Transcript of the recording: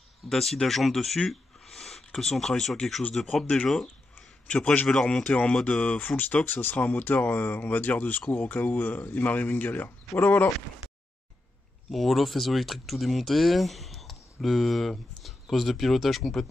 d'acide à jante dessus. Comme ça on travaille sur quelque chose de propre déjà. Puis après je vais le remonter en mode full stock, ça sera un moteur on va dire de secours au cas où il m'arrive une galère. Voilà voilà. Bon voilà, faisceau électrique tout démonté. Le poste de pilotage complètement.